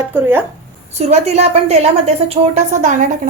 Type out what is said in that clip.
करूया. सुरुवातीला आपण तेलामध्ये असा छोटासा दाणा टाकणार.